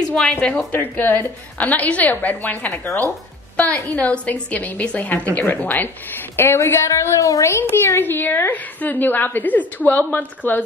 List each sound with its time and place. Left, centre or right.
0.2 s speech: centre
0.7 s a woman's voice: left
6.3 s a woman's voice: left
6.9 s a woman's voice: left
7.6 s a woman's voice: left